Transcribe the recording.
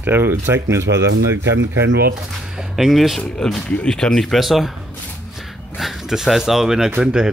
Der zeigt mir ein paar Sachen, er kann kein Wort Englisch, ich kann nicht besser. Das heißt auch, wenn er könnte, hätte.